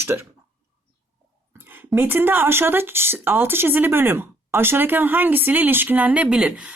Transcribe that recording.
Metinde aşağıda altı çizili bölüm aşağıdaki hangisiyle ilişkilendirilebilir?